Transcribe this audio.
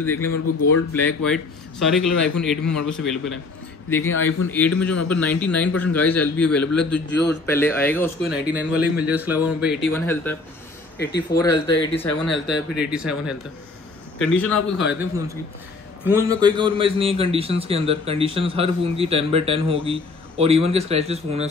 देख लें, मेरे को gold, black, white सारे कलर आईफोन 8 में हमारे पास अवेलेबल हैं। देखें आईफोन 8 में जो हमारे पास 99% guys health भी अवेलेबल है, तो जो पहले आएगा उसको 99 वाले ही मिल जाएगा। इसके अलावा वहाँ पे 81 हेल्थ है, 84 हेल्थ है, 87 हेल्थ है, फिर 87 हेल्थ है। कंडीशन आपको दिखा देते हैं फ़ोन की। फ़ोन में कोई कॉम्प्रोमाइज़ नहीं है कंडीशंस के अंदर। कंडीशंस हर फ़ोन की 10/10 होगी और इवन के स्क्रैचलेस फ़ोन है।